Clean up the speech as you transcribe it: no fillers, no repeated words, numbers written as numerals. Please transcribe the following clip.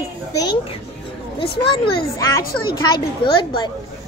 I think this one was actually kind of good, but